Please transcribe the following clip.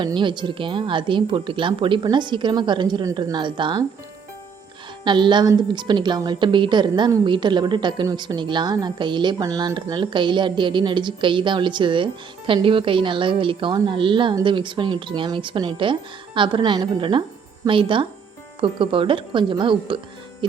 பண்ணி வச்சுருக்கேன், அதையும் போட்டுக்கலாம். பொடி பண்ணால் சீக்கிரமாக கரைஞ்சிருன்றதுனால தான். நல்லா வந்து மிக்ஸ் பண்ணிக்கலாம். உங்கள்கிட்ட பீட்டர் இருந்தால் நீங்கள் பீட்டரில் போட்டு டக்குன்னு மிக்ஸ் பண்ணிக்கலாம். நான் கையிலே பண்ணலான்றதுனால கையிலே அடி அடி நடித்து கை தான் வலிச்சது. கண்டிப்பாக கை நல்லா வலிக்கும். நல்லா வந்து மிக்ஸ் பண்ணி விட்டுருங்க. மிக்ஸ் பண்ணிவிட்டு அப்புறம் நான் என்ன பண்ணுறேன்னா, மைதா, கொக்கோ பவுடர், கொஞ்சமாக உப்பு.